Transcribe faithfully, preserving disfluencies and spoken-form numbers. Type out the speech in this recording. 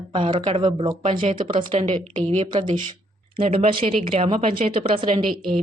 Parakkadavu block panchayat president T V Pratheesh, Nedumbassery ഗ്രാമപഞ്ചായത്ത് president A.